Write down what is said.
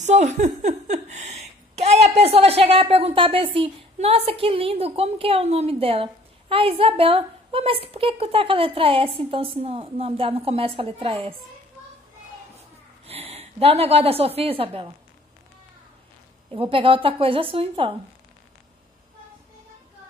Aí a pessoa vai chegar e perguntar bem assim: nossa, que lindo, como que é o nome dela? A Isabela. Ué, mas por que que tá com a letra S, então, se o nome dela não começa com a letra S? Dá o negócio da Sofia, Isabela. Eu vou pegar outra coisa sua, então.